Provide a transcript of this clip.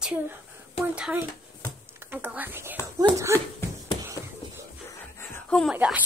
Two, one time. I got one time. Oh my gosh.